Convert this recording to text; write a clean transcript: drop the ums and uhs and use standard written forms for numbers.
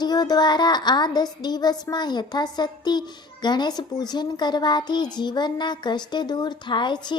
દ્વારા આ 10 દિવસમાં યથાશક્તિ ગણેશ પૂજન કરવાથી જીવનના કષ્ટ દૂર થાય છે.